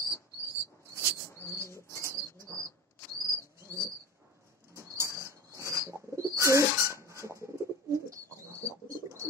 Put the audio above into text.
(no speech)